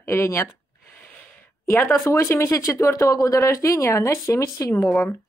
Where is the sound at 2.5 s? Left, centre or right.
Left.